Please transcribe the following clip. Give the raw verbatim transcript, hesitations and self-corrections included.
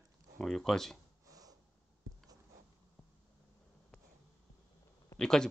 어, 여기까지. 여기까지.